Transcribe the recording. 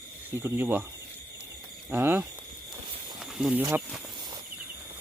สิลุ้นอยู่บ่ อ๋อ ลุ้นอยู่ครับ